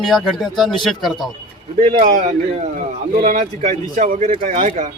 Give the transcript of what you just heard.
या घटनेचा निषेध करत आहोत. पुढील आंदोलनाची काय दिशा वगैरे काय आहे का?